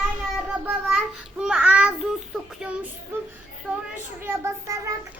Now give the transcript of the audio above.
Tane araba var. Bunu ağzını sokuyormuşsun. Sonra şuraya basarak.